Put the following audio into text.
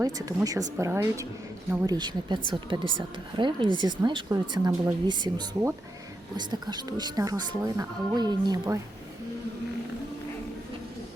Тому що збирають новорічне 550 гривень зі знижкою, ціна була 800. Ось така штучна рослина алої ніби.